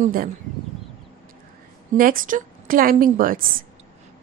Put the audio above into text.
Them. Next, climbing birds.